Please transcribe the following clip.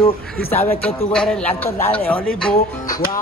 Y sabes que tú eres la actora de Hollywood. Wow.